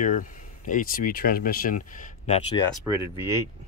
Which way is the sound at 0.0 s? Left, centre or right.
Left.